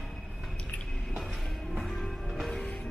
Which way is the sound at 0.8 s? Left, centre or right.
Centre.